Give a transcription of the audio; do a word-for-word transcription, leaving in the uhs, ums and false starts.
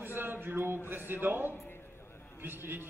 Cousin du lot précédent, puisqu'il est